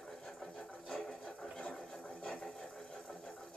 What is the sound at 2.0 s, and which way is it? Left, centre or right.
Sewing machine, left.